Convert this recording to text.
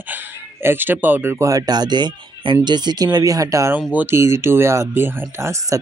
Extra powder को हटा दें। एंड जैसे कि मैं अभी हटा रहा हूँ, बहुत ईजी टू वे आप भी हटा सकते।